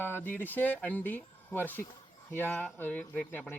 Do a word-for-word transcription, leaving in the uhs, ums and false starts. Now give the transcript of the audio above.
दीडशे अंडी वार्षिक या रे- रेटने आपण.